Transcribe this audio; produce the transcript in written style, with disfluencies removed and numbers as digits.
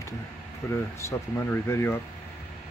To put a supplementary video up.